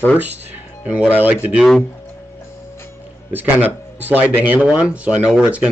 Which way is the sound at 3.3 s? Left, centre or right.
Right.